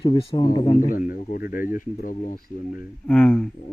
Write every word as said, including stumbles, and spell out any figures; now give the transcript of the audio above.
చూపిస్తూ ఉంటుందండి. ఉంటుందండి. ఒకటి డైజెషన్ ప్రాబ్లం వస్తుందండి. ఆ.